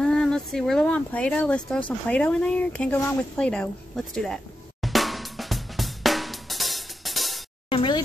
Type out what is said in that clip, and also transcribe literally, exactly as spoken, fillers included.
Um, let's see, we're low on Play-Doh. Let's throw some Play-Doh in there. Can't go wrong with Play-Doh. Let's do that. I'm really